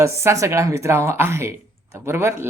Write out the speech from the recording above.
असा सगळा मित्रांनो आहे. तर बरोबर.